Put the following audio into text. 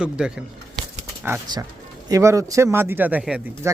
চোখ দেখেন। আচ্ছা, এবার হচ্ছে মাদিটা দেখা দিই।